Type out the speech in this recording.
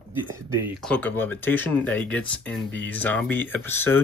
The Cloak of Levitation that he gets in the zombie episode.